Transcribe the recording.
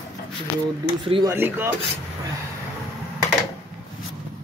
जो दूसरी वाली का।